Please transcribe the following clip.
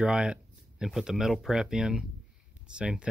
Dry it, then put the metal prep in. Same thing.